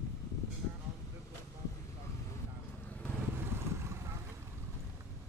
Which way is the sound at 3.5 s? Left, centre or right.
Right.